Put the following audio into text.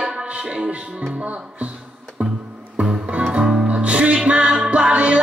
Change the locks. I treat my body.